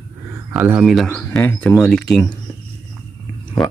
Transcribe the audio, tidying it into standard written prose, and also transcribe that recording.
Alhamdulillah, cuma leaking. Nampak?